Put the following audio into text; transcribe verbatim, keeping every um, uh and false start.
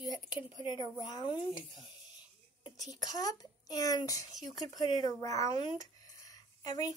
You can put it around Teacup. A teacup, and you could put it around everything.